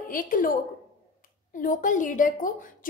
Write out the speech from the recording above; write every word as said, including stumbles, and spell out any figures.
एक लो, local leader को।